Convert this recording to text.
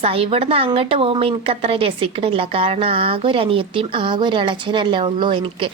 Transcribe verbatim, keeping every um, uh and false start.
ഇവിടുന്ന് അങ്ങോട്ട് പോകുമ്പോൾ എനിക്കത്ര രസിക്കണില്ല. കാരണം ആകെ ഒരു അനിയത്തിയും ആകെ ഒരു ഇളച്ചനല്ലേ ഉള്ളൂ എനിക്ക്.